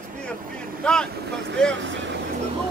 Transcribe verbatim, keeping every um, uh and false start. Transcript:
Me offend not, because they have sinned against the Lord.